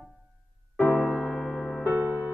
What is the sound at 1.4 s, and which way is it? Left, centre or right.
Music, centre.